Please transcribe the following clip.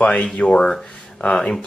Your